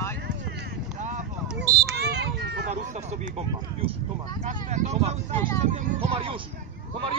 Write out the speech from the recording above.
Komar, ustaw sobie i bomba. Już, Komar. Komar, już. Komar, już. Komar, już.